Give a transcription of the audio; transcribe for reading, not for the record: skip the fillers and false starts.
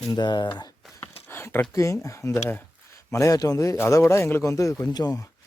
இந்த ட்ரெக்கிங் அந்த மலையாற்றம் வந்து அதை விட எங்களுக்கு வந்து கொஞ்சம்.